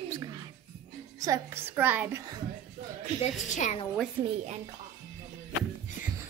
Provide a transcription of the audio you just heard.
Subscribe to this channel with me and Connor.